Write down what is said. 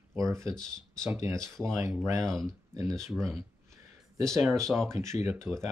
or if it's something that's flying round in this room. This aerosol can treat up to 1,000.